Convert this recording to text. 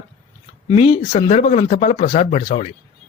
मी संदर्भ ग्रंथपाल प्रसाद भडसावळे.